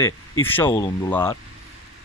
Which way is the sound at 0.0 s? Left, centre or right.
Centre.